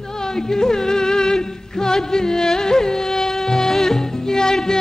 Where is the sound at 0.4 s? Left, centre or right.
Centre.